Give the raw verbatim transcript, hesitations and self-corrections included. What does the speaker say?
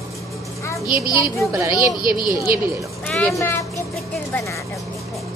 ये भी ये भी ब्लू कलर है, ये भी ये भी ये, ये भी ले लो। ये भी। मैं आपके पिक्चर बना दूंगी फिर।